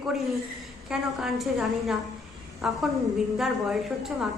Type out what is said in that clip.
করিনি, কেন কাঁদছে জানি না। তখন বৃন্দার বয়স হচ্ছে মাত্র।